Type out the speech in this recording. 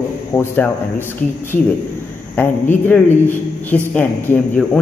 Hostile and risky Tibet, and literally his end came there.